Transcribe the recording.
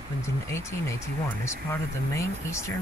Opened in 1881 as part of the Main Eastern